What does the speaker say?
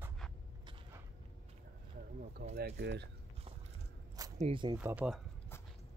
I'm gonna call that good. What do you think, Papa?